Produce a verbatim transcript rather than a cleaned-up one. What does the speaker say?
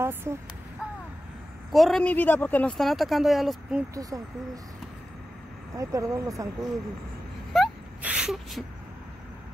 Corre, mi vida, porque nos están atacando ya los puntos zancudos. Ay, perdón, los zancudos.